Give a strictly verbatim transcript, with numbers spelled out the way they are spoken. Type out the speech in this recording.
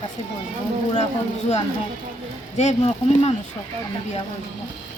কাছে বসবো, বুড়া হোক জোয়ান হোক, যে রকমই মানুষ হোক, আমি বিয়া বসবো।